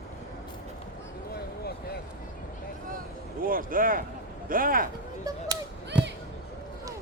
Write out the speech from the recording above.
Хорош, да! Да!